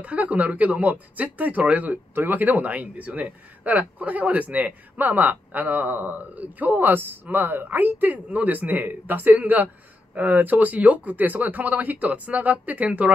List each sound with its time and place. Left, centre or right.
0.0 s speech: right